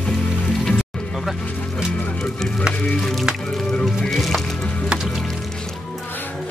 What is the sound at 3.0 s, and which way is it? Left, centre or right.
Music, centre.